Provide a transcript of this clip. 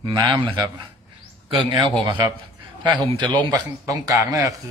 น้ำนะครับ เกิ่งแอวผมอะครับ ถ้าผมจะลงไปตรงกลางเนี่ยคือ